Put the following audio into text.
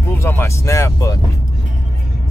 Grooves on my snap, but.